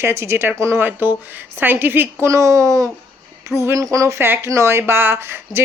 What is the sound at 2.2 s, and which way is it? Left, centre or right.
Speech, right.